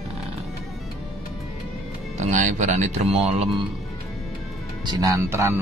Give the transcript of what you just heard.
Tengahnya barane Dermolem, Cinantran.